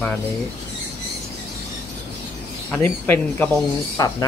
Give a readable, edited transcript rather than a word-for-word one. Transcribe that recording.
มาณนี้ อันนี้เป็นกระบงตัดนะ